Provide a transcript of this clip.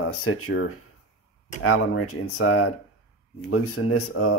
Set your Allen wrench inside, loosen this up.